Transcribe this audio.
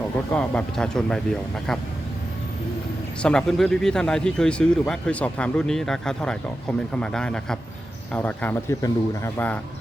ออกรถก็บัตรประชาชนใบเดียวนะครับ สำหรับเพื่อนๆพี่ๆท่านใดที่เคยซื้อหรือว่าเคยสอบถามรุ่นนี้ราคาเท่าไหร่ก็คอมเมนต์เข้ามาได้นะครับ เอาราคามาเทียบกันดูนะครับว่า